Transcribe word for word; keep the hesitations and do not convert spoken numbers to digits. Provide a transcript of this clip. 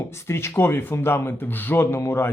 Стрічкові фундаменти в жодному разі.